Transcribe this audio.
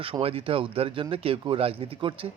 সময় দিতে হয় উদ্ধারের জন্য। কেউ কেউ রাজনীতি করছে।